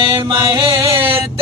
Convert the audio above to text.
میں۔